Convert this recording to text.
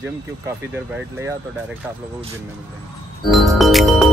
Gym, क्यों काफ़ी देर बैठ लिया, तो डायरेक्ट आप लोगों को जिम में मिलेंगे।